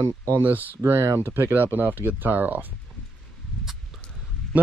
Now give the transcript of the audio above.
On this ground to pick it up enough to get the tire off.